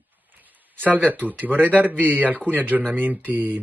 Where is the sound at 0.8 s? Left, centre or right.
Right.